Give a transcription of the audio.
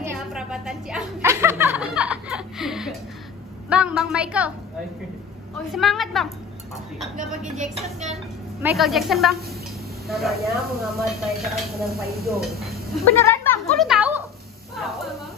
Ya, perapatan Ciamis. Bang, Bang Michael. Oh, semangat, Bang. Nggak pakai Jackson kan? Michael Jackson, Bang. Namanya Muhammad Michael Alexander Paijo. Beneran, Bang? Kok lu tahu?